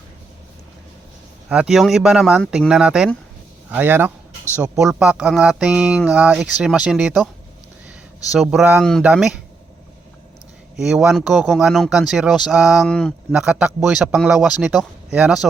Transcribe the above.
At yung iba naman, tingnan natin. Ayan o. So full pack ang ating x-ray machine dito. Sobrang dami. Iwan ko kung anong cancerous ang nakatakboy sa panglawas nito. Ayan o. So